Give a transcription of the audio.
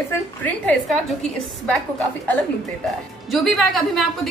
Different print है इसका, जो कि इस बैग को काफी अलग लुक देता है। जो भी बैग अभी मैं आपको